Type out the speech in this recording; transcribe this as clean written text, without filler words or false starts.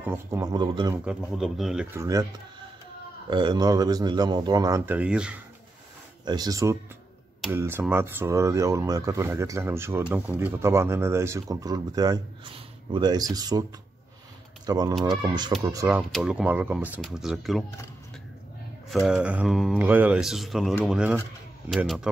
أخوكم محمود أبو الدنيا من قناة محمود أبو الدنيا الإلكترونيات. النهارده بإذن الله موضوعنا عن تغيير IC صوت للسماعات الصغيرة دي أو المايكات والحاجات اللي إحنا بنشوفها قدامكم دي. فطبعا هنا ده IC ال control بتاعي وده IC الصوت. طبعا أنا الرقم مش فاكره بصراحة، كنت أقول لكم على الرقم بس مش متذكرة. فهنغير IC صوت، هنقوله من هنا لهنا.